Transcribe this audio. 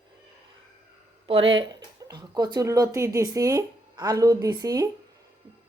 পরে কচুর লতি দিছি, আলু দিছি।